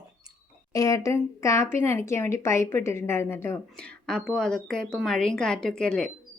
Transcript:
ഏട്ടൻ കാപ്പി നനയ്ക്കാൻ വേണ്ടി പൈപ്പ് ഇട്ടിട്ടുണ്ടായിരുന്നല്ലോ. അപ്പോൾ അതൊക്കെ ഇപ്പോൾ മഴയും കാറ്റൊക്കെ അല്ലേ.